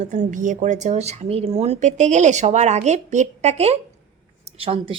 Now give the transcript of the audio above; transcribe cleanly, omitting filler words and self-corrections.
নতুন বিয়ে করেছো, স্বামীর মন পেতে গেলে সবার আগে পেটটাকে সন্তুষ্ট।